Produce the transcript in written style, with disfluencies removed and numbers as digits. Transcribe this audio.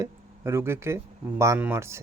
রোগীকে বান মারছে।